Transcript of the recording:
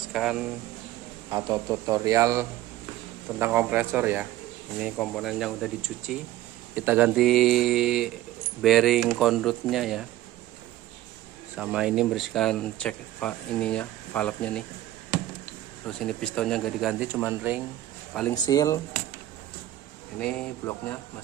Jelaskan atau tutorial tentang kompresor ya. Ini komponen yang udah dicuci. Kita ganti bearing konrutnya ya. Sama ini bersihkan cek ininya, valve-nya nih. Terus ini pistonnya gak diganti, cuman ring, paling seal. Ini bloknya.